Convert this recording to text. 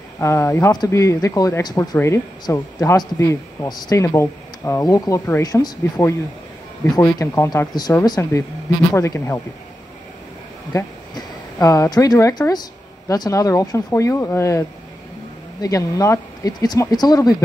You have to be, they call it export ready. So there has to be sustainable local operations before you can contact the service and before they can help you. Okay. Trade directories, that's another option for you. Again, not it's a little bit